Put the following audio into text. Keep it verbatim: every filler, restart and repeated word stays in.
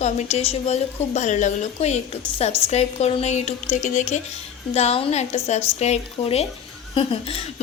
কমেন্টে এসে বলো খুব ভালো লাগলো। কই একটু তো সাবস্ক্রাইব করো না, ইউটিউব থেকে দেখে দাও না একটা সাবস্ক্রাইব করে।